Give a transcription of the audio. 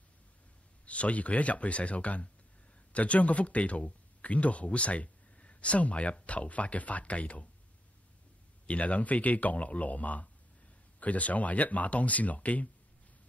所以佢一入去洗手間，就將嗰幅地圖捲到好細，收埋入頭髮嘅髮髻度。然後等飛機降落羅馬，佢就想話一馬當先落機。